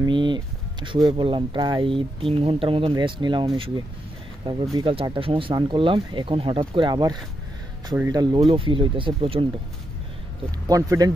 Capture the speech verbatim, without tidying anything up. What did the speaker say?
আমি শুয়ে পড়লাম, প্রায় তিন ঘন্টার মতন রেস্ট নিলাম আমি শুয়ে। তারপর বিকাল চারটার সময় স্নান করলাম। এখন হঠাৎ করে আবার শরীরটা লো লো ফিল হইতেছে প্রচণ্ড। তো কনফিডেন্ট।